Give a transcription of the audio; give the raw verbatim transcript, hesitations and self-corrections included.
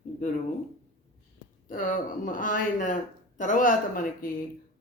గురువు. ఆయన తర్వాత మనకి.